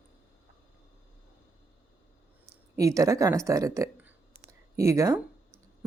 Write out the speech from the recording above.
ಈ ಥರ ಕಾಣಿಸ್ತಾ ಇರುತ್ತೆ. ಈಗ.